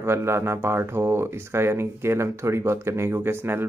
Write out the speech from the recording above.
वाला ना पार्ट हो इसका, यानी कि KLM थोड़ी बहुत करनी है क्योंकि स्नेल।